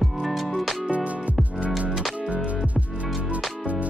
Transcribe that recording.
(no speech)